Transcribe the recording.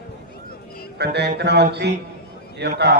పెద్ద ఎత్తున వచ్చి ఈ యొక్క.